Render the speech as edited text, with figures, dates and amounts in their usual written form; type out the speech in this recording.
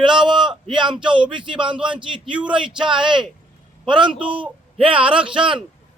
मिळावं ही आमच्या ओबीसी बांधवांची तीव्र इच्छा आहे, परंतु हे आरक्षण.